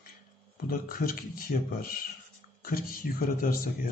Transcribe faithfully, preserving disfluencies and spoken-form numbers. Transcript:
Bu da kırk iki yapar. kırk iki yukarı atarsak eğer.